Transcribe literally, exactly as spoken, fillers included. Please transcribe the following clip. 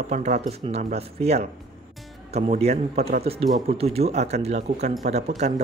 delapan ratus enam belas vial. Kemudian empat ratus dua puluh tujuh akan dilakukan pada pekan